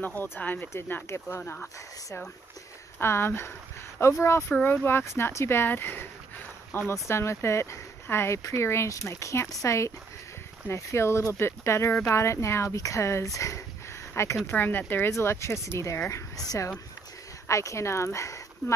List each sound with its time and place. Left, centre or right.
0.0 s speech: left
1.0 s speech: left
1.4 s speech: left
3.0 s speech: left
6.9 s speech: left
14.1 s speech: left
15.0 s speech: left
17.5 s speech: left